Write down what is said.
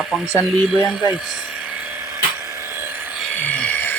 Pang 1,000 yan, guys.